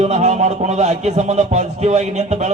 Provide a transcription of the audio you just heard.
ಜೀವನ ಹಾಳು ಮಾಡ್ಕೊಳೋದು, ಅಕ್ಕಿ ಸಂಬಂಧ ಪಾಸಿಟಿವ್ ಆಗಿ ನಿಂತ.